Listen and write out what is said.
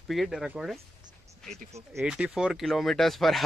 Speed record 84 kilometers per.